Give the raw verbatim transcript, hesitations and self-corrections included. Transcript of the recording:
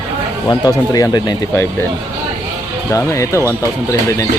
one thousand three hundred ninety-five din. Dami. Ito, one thousand three hundred ninety-five.